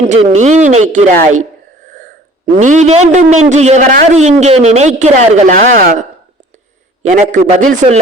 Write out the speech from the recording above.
என்று நீ நினைக்கிறாய். நீ வேண்டும் என்று எவராவது இங்கே நினைக்கிறார்களா? எனக்கு பதில் சொல்ல.